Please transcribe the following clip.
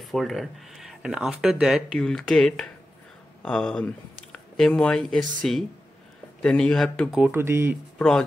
Folder, and after that you will get MYSC. Then you have to go to the